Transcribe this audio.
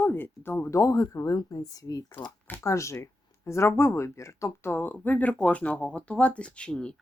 До довгих вимкнень світла? Покажи. Зроби вибір. Тобто вибір кожного, готуватись чи ні.